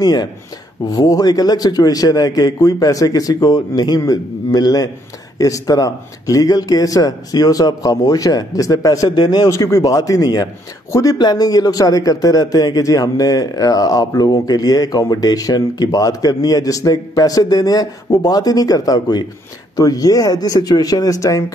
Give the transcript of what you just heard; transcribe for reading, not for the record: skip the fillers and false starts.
है। वो एक अलग सिचुएशन है कि कोई पैसे किसी को नहीं मिलने। इस तरह लीगल केस है, सीईओ साहब खामोश है, जिसने पैसे देने हैं उसकी कोई बात ही नहीं है। खुद ही प्लानिंग ये लोग सारे करते रहते हैं कि जी हमने आप लोगों के लिए अकोमोडेशन की बात करनी है, जिसने पैसे देने हैं वो बात ही नहीं करता कोई। तो ये है जी सिचुएशन इस टाइम।